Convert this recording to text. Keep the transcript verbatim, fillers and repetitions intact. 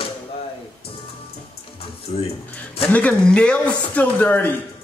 Three. That nigga nails still dirty.